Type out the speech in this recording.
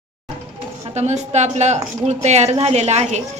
आता मस्त आपला गूळ तयार झालेला आहे.